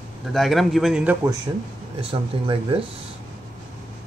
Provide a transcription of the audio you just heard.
The diagram given in the question is something like this.